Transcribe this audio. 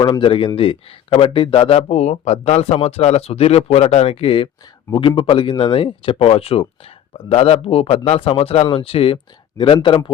జరిగింది. కాబట్టి దాదాపు 14 సంవత్సరాల సుదీర్ఘ పోరాటానికి ముగింపు పలికిందని చెప్పవచ్చు. దాదాపు 14 సంవత్సరాల నుంచి నిరంతరం.